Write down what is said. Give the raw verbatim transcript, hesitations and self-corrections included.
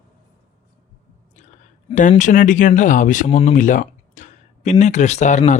Tension അടിക്കേണ്ട ആവശ്യമൊന്നുമില്ല. പിന്നെ കൃഷ് സാറിന്.